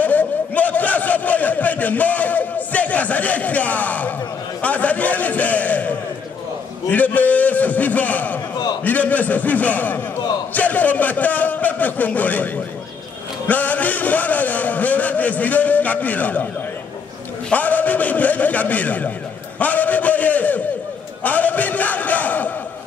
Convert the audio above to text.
Moto azoboya peine de mort, seke azali eta, azali élevé. UDPS viva! UDPS viva! Quel combattant, peuple congolais! Nalandi mwana ya Laurent Désiré Kabila, alobi Ibrahim Kabila, alobi boye, alobi nanga.